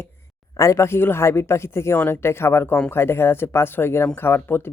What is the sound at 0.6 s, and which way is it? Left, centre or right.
Speech, left.